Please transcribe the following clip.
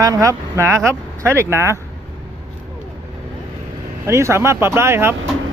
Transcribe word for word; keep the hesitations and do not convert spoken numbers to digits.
านครับ หนาครับ ใช้เหล็กหนา อันนี้สามารถปรับได้ครับ